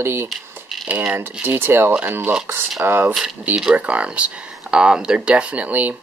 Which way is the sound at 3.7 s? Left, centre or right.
Centre.